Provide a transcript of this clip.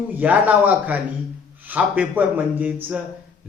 या नावाखाली हा पेपर म्हणजेच.